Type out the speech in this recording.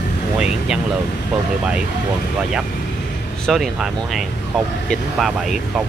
Nguyễn Văn Lượng, phường 17, quận Gò Vấp. Số điện thoại mua hàng 0937.